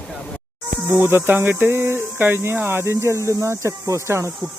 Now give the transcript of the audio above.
ഭൂതത്താൻകെട്ട് കഴിഞ്ഞ് ആദ്യം ചെല്ലുന്ന ചെക്ക് പോസ്റ്റാണ്.